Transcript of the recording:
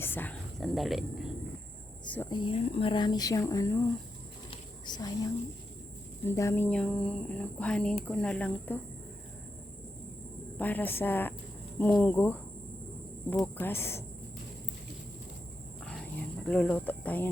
Isa. Sandali. So, ayan. Marami siyang ano. Sayang. Ang dami niyang ano, kuhanin ko na lang to. Para sa munggo bukas. Ayan, magluluto tayo.